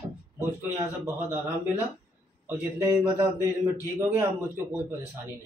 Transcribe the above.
मुझको यहाँ से बहुत आराम मिला और जितने भी मतलब उतने में ठीक हो गया। अब मुझको कोई परेशानी नहीं।